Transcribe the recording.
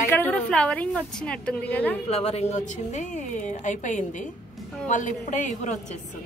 ఇక్కడ కూడా ఫ్లవరింగ్ వచ్చినట్టుంది కదా? ఫ్లవరింగ్ వచ్చింది, అయిపోయింది. మళ్ళీ ఇప్పుడే ఇగురు వచ్చేస్తుంది.